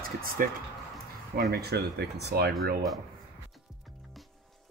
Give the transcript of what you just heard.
Could stick. You want to make sure that they can slide real well.